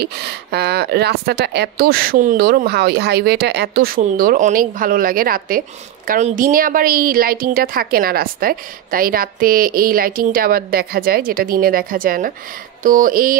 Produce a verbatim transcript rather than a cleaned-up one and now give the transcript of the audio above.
রাস্তাটা এত সুন্দর, হাইওয়েটা এত সুন্দর, অনেক ভালো লাগে রাতে, কারণ দিনে আবার এই লাইটিংটা থাকে না রাস্তায়, তাই রাতে এই লাইটিংটা আবার দেখা যায়, যেটা দিনে দেখা যায় না। তো এই।